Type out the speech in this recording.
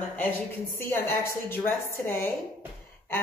As you can see, I'm actually dressed today.